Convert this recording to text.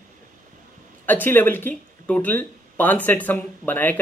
अच्छी लेवल की। Total 5 sets हम बनाया।